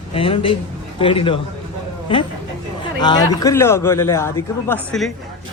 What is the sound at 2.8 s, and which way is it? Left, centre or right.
A man's voice, centre.